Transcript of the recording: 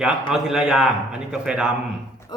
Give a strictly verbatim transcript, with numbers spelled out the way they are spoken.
เดี๋ยวเอาทีละอย่าง อันนี้กาแฟดำ